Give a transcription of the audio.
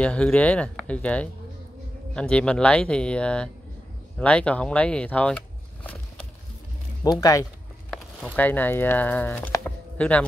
Hư đế nè, hư kể. Anh chị mình lấy thì lấy, còn không lấy thì thôi. 4 cây. Một cây này thứ năm.